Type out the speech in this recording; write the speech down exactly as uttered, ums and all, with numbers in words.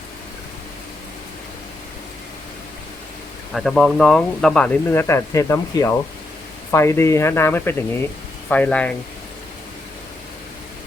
อาจจะมองน้องลำบากนิดนึงนะแต่เทนน้ำเขียว ไฟดีฮะน้ำไม่เป็นอย่างนี้ ไฟแรง